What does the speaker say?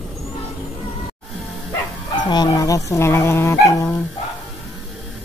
So ayan mga guys, ilalagay na natin yung